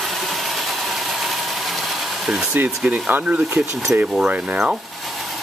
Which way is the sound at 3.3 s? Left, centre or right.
Centre.